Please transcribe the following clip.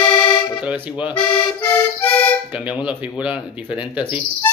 Otra vez igual. Cambiamos la figura diferente así.